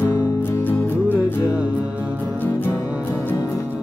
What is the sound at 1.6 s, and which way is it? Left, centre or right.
Music, centre.